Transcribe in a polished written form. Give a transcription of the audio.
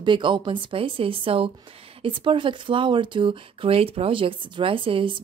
Big open spaces, so it's perfect flower to create projects, dresses,